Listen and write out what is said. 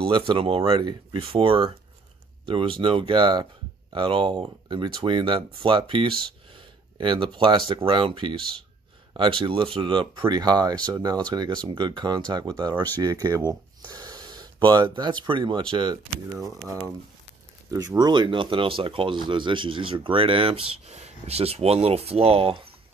Lifted them already. Before, there was no gap at all in between that flat piece and the plastic round piece. I actually lifted it up pretty high, so now it's going to get some good contact with that RCA cable. But that's pretty much it, you know. There's really nothing else that causes those issues. These are great amps. It's just one little flaw.